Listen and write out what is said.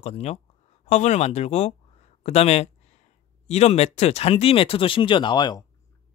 거든요. 화분을 만들고 그 다음에 이런 매트, 잔디 매트도 심지어 나와요.